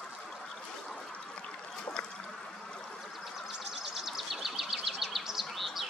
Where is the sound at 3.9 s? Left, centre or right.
Centre.